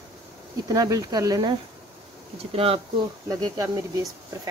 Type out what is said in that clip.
इतना बिल्ड कर लेना है कि जितना आपको लगे कि आप मेरी बेस परफेक्ट।